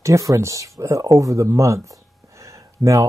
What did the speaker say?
difference over the month. Now,